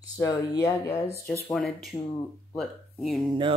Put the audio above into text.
So yeah, guys, just wanted to let you know.